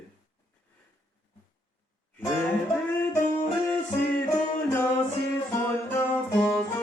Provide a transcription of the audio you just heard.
Re, re, do, re, si, do, la, si, sol, la, fa, sol.